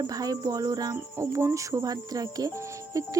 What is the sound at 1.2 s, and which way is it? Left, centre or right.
Music, right.